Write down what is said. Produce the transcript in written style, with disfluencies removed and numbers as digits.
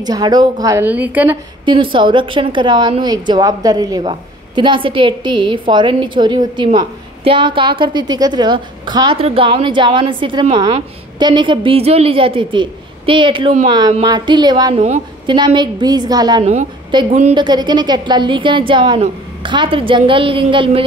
झाडो घालीकन તેનું સંરક્ષણ કરવાનું એક જવાબદારી લેવા. તેનાसाठी એટી ફોરેનની છોરી હતી માં, ત્યાં કા કરતી હતી કત્ર ખાતર ગામને જવાનું છે માં તેને એક બીજો લી જતી હતી. તે એટલું માટી લેવાનું, તેનામાં એક બીજ ઘાલાનું, તે ગુંડ કરીને કેટલા લીકને જવાનું. ખાતર જંગલ ગિંગલ.